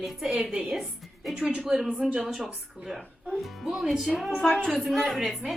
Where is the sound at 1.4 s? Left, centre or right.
Centre.